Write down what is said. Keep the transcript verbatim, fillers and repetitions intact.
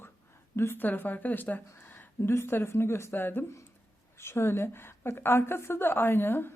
Düz tarafı arkadaşlar. Düz tarafını gösterdim. Şöyle. Bak arkası da aynı.